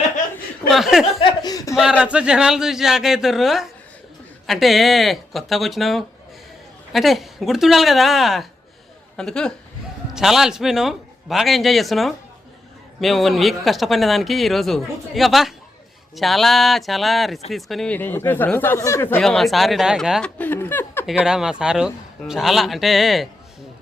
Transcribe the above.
మా రచ్చ జనాలు చూసి షాక్ అవుతారు. అంటే కొత్తగా వచ్చినాం అంటే గుర్తుండాలి కదా, అందుకు చాలా అలసిపోయినాం, బాగా ఎంజాయ్ చేస్తున్నాం. మేము వన్ వీక్ కష్టపడిన దానికి ఈరోజు ఇక బా చాలా చాలా రిస్క్ తీసుకొని వీడియో చేసినప్పుడు ఇక మా సార్ ఇక్కడ మా సారు చాలా అంటే.